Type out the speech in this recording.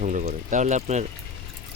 সংগ্রহ করেন, তাহলে আপনার।